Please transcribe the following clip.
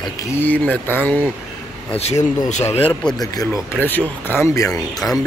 Aquí me están haciendo saber pues de que los precios cambian.